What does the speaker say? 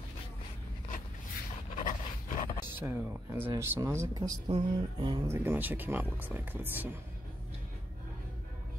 So, and there's another customer, and they're gonna check him out, looks like. Let's see.